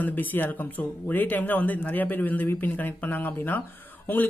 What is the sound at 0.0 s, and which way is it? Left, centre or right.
A man's voice, left.